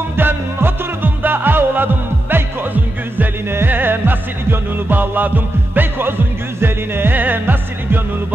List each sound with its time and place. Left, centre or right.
0.1 s music: right